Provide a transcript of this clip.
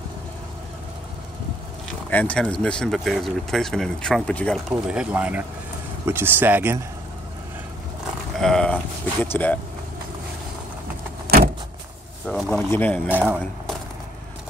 Antenna's missing, but there's a replacement in the trunk, but you got to pull the headliner, which is sagging, to get to that. So I'm going to get in now and